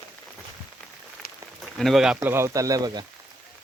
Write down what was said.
आणि बघा, आपला भाऊ चाललाय बघा.